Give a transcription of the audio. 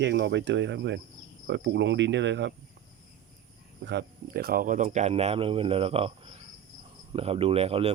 แยกหน่อใบเตยครับเพื่อนไปปลูกลงดินได้เลยครับ นะครับ แต่เขาก็ต้องการน้ำนะเพื่อนแล้วเราก็ นะครับ ดูแลเขาเรื่อง